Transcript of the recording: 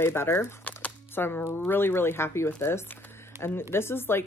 Way better. So I'm really, really happy with this. And this is like